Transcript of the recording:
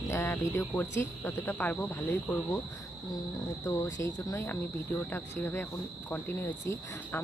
Video করছি, যতটা পারবো ভালোই করব। তো সেই জন্যই আমি ভিডিওটা সেভাবে এখন কন্টিনিউ হয়েছি।